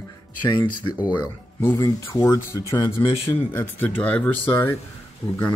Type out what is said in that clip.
change the oil. Moving towards the transmission, that's the driver's side. We're going